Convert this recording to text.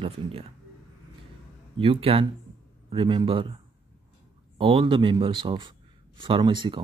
Of India. You can remember all the members of Pharmacy.